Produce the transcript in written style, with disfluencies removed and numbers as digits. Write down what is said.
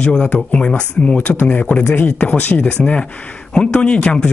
場だと思います。もうちょっとね、これぜひ行ってほしいですね。本当にいいキャンプ場。